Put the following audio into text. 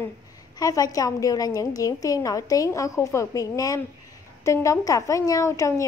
Hai vợ chồng đều là những diễn viên nổi tiếng ở khu vực miền Nam, từng đóng cặp với nhau trong nhiều.